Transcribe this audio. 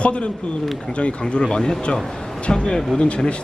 Quad ramp를 굉장히 강조를 많이 했죠. 차후에 모든 제네시스.